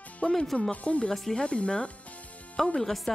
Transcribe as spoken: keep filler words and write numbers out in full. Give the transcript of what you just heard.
ومن ثم قوم بغسلها بالماء أو بالغسالة.